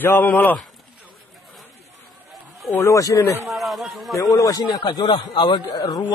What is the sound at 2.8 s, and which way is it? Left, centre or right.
Speech, left.